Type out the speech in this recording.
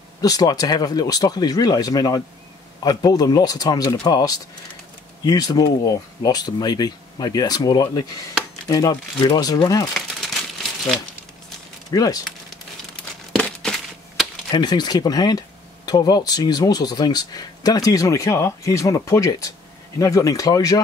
Just like to have a little stock of these relays. I mean, I've bought them lots of times in the past, used them all, or lost them maybe. Maybe that's more likely. And I've realised I've run out. So, relays. Handy things to keep on hand. 12 volts, you can use them all sorts of things. Don't have to use them on a car, you can use them on a project. You know, if you've got an enclosure.